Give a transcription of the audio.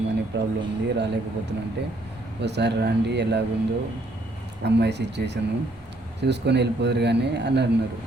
Money problem ఉంది, రాలేకపోతున్నా అంటే ఒకసారి రండి, ఎలాగుందో అమ్మాయి సిచ్యువేషను చూసుకొని వెళ్ళిపోదురు కానీ అని అన్నారు.